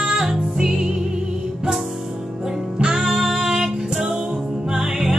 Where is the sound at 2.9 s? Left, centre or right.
Centre.